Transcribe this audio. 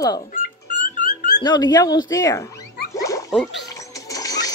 No, the yellow's there. Oops.